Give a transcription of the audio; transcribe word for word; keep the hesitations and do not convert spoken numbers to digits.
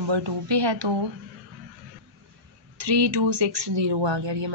Number two पे है तो three to six zero आ गया ये।